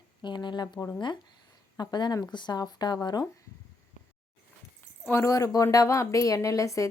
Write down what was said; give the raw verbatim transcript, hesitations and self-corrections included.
எண்ணெயில் போடுங்க. அப்போ தான் நமக்கு சாஃப்டாக வரும். ஒரு ஒரு போண்டாவும் அப்படியே எண்ணெயில் சேர்த்து.